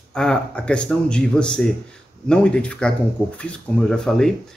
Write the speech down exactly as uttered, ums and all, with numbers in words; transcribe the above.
A, a questão de você não identificar com o corpo físico, como eu já falei.